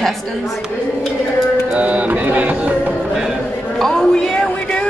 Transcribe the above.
Intestines? Maybe. Yeah. Oh yeah, we do.